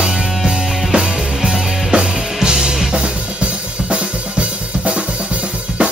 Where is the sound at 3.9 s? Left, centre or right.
Right.